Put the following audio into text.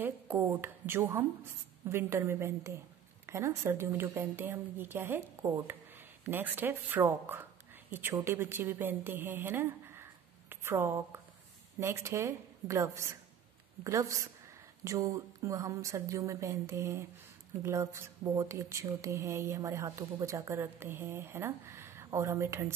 है कोट, जो हम विंटर में पहनते हैं, है ना, सर्दियों में जो पहनते हैं हम, ये क्या है? कोट। नेक्स्ट है फ्रॉक, ये छोटे बच्चे भी पहनते हैं, है ना, फ्रॉक। नेक्स्ट है ग्लव्स। ग्लव्स जो हम सर्दियों में पहनते हैं, ग्लव्स बहुत ही अच्छे होते हैं, ये हमारे हाथों को बचा कर रखते हैं, है ना, और हमें ठंड।